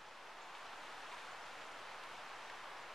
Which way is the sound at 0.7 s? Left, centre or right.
Centre.